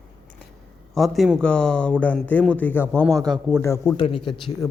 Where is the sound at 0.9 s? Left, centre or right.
Centre.